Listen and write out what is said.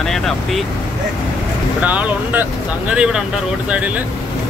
ആനയുടെ അപ്പി ഇവിടെ ആളുണ്ട്, സംഗതി ഇവിടെ ഉണ്ട് റോഡ് സൈഡിൽ.